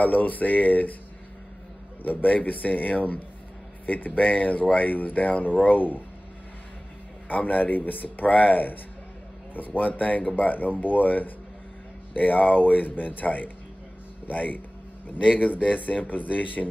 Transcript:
Says Lil Baby sent him 50 bands while he was down the road. I'm not even surprised. Because one thing about them boys, they always been tight. Like, the niggas that's in position.